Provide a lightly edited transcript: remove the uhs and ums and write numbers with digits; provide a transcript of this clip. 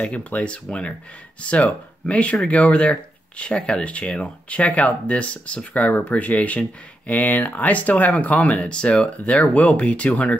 Second place winner. So make sure to go over there, check out his channel, check out this subscriber appreciation, and I still haven't commented, so there will be 200